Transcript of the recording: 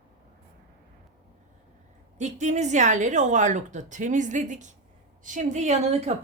Diktiğimiz yerleri overlock'ta temizledik. Şimdi yanını